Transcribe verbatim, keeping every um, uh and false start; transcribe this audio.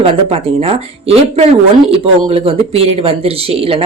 வந்து பார்த்தீங்கன்னா April one இப்போ உங்களுக்கு வந்து பீரியட் வந்துருச்சு, இல்லைன்னா.